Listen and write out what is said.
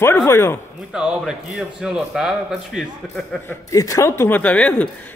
Foi ou não foi, João? Muita obra aqui, a oficina lotada, tá difícil. Então, turma, tá vendo?